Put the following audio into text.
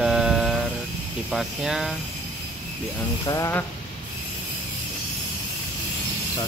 Kipasnya di angka.